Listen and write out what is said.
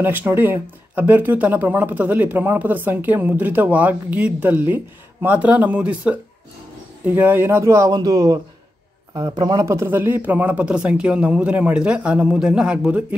Next ನೋಡಿ, ಅಭ್ಯರ್ಥಿಯು ತನ್ನ ಪ್ರಮಾಣಪತ್ರದಲ್ಲಿ ಪ್ರಮಾಣಪತ್ರ ಸಂಖ್ಯೆ ಮುದ್ರಿತವಾಗಿದ್ದಲ್ಲಿ ಮಾತ್ರ ನಮೂದಿಸ. ಈಗ ಏನಾದರೂ ಆ ಒಂದು ಪ್ರಮಾಣ ಪತ್ರದಲ್ಲಿ ಪ್ರಮಾಣ ಪತ್ರ ಸಂಖ್ಯೆಯನ್ನು ನಮೂದನೆ ಮಾಡಿದರೆ ಆ ನಮೂದನ್ನು ಹಾಕ್ಬೋದು.